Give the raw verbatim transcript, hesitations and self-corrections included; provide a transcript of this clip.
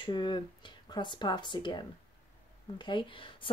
To cross paths again. Okay, so.